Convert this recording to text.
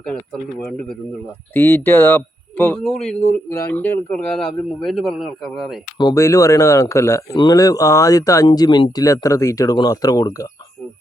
എത്ര വേണ്ടി വരും എന്നുള്ളതാണ്. തീറ്റ അപ്പോൾ 200 200 ഗ്രാം. എന്റെ കണക്ക് പ്രകാരം, അവർ മൊബൈലിൽ പറഞ്ഞ കണക്ക് പ്രകാരേ. മൊബൈൽ പറയണ കണക്കല്ല. നിങ്ങൾ ആദ്യത്തെ 5 മിനിറ്റിൽ എത്ര തീറ്റ എടുക്കണോ അത്ര കൊടുക്കുക.